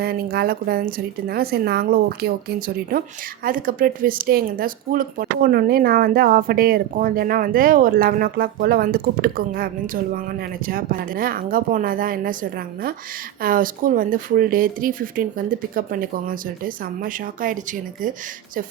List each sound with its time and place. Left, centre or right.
0.0 s a woman's voice: right